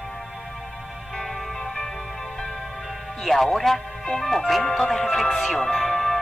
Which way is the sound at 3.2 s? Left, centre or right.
Centre.